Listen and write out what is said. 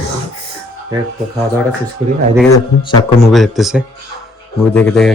তো খাওয়া দাওয়াটা শেষ করি। আর এদিকে দেখুন স্বাক্ষর মুভি দেখতেছে, মুভি দেখে দেখে।